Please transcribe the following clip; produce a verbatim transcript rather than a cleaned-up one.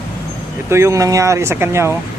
Ito yung nangyari sa kanya, oh.